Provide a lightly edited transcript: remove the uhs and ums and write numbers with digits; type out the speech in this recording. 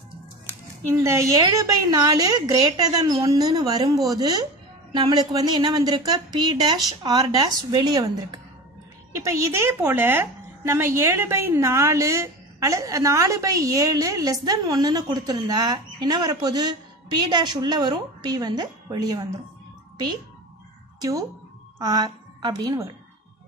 இந்த 7/4 greater than 1ன்னு வரும்போது நம்மளுக்கு வந்து என்ன வந்திருக்கு? B dash R dash வெளியே வந்திருக்கு. இப்போ இதே போல் நம்ம 7/4 அல்ல 4/7 லெஸ் தென் 1ன்னு கொடுத்துருந்தா என்ன வரப்போகுது? பி டேஷ் உள்ளே வரும், பி வந்து வெளியே வந்துடும். B Q R அப்படின்னு வரும்.